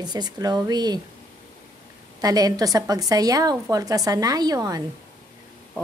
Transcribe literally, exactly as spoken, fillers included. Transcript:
Princess Chloe. Talento sa pagsayaw, Polka Sanayon.